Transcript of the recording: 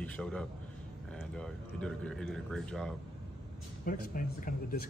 He showed up, and he did a great job. What explains the kind of the